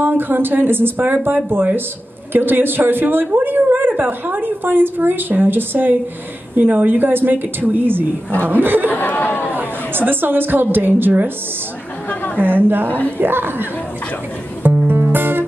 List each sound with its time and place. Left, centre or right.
0.0 s a woman's voice: right
8.9 s speech: left
9.5 s a woman's voice: right
12.4 s speech: right
12.8 s a woman's voice: left
13.2 s speech: right
14.6 s music: right